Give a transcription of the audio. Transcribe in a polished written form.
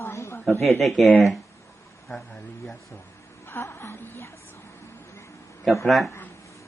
ประเภทได้แก่ พระอริยสงฆ์ พระอริยสงฆ์ กับพระ